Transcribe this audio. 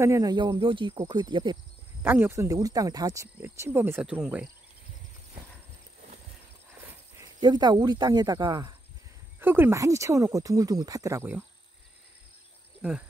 전에는 요 묘지 있고 그 옆에 땅이 없었는데 우리 땅을 다 침범해서 들어온 거예요. 여기다 우리 땅에다가 흙을 많이 채워놓고 둥글둥글 팠더라고요.